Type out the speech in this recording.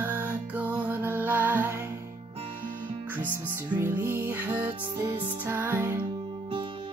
Not gonna lie, Christmas really hurts this time.